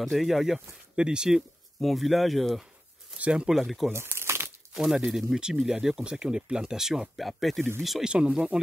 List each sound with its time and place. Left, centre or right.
0.0 s speech: centre
0.9 s speech: centre
1.8 s speech: centre
3.2 s speech: right
3.4 s speech: centre
3.9 s crumpling: right
4.7 s speech: centre
8.0 s speech: centre